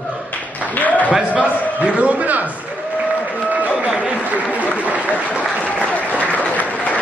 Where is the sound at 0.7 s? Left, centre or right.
Left.